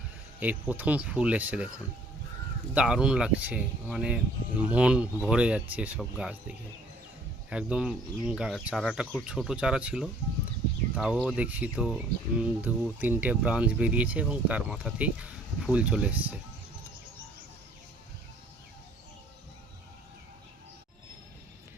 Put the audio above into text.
এই প্রথম ফুল এসে দেখুন, দারুণ লাগছে, মানে মন ভরে যাচ্ছে সব গাছ দেখে। একদম চারাটা খুব ছোট চারা ছিল, তাও দেখছি তো দু তিনটে ব্রাঞ্চ বেরিয়েছে এবং তার মাথাতেই ফুল চলে এসছে।